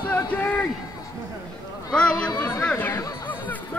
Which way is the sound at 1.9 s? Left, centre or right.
Centre.